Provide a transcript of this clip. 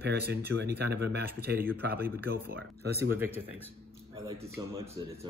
Comparison to any kind of a mashed potato you probably would go for. So let's see what Victor thinks. I liked it so much that it's